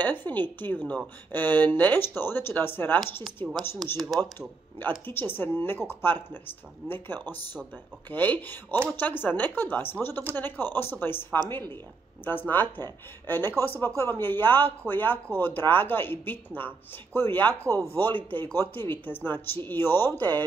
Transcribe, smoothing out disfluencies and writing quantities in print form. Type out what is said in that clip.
Definitivno nešto ovdje će da se raščisti u vašem životu, a tiče se nekog partnerstva, neke osobe, ok? Ovo čak za neke od vas može da bude neka osoba iz familije, da znate, neka osoba koja vam je jako, jako draga i bitna, koju jako volite i gotivite, znači i ovde.